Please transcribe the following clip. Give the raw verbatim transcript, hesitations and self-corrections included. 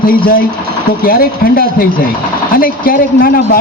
થઈ જાય તો ક્યારેક ઠંડા થઈ જાય અને ક્યારેક નાના.